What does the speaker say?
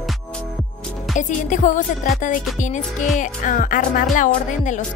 El siguiente juego se trata de que tienes que armar la orden de los